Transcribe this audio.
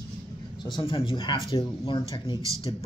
So sometimes you have to learn techniques to